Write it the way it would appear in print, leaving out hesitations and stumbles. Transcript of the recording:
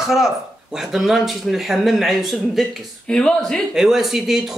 خراف. واحد النهار مشيت من الحمام مع يوسف مدكس. ايوا زيد. ايوا سيدي.